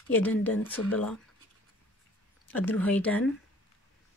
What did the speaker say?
Jeden den, co byla. A druhý den.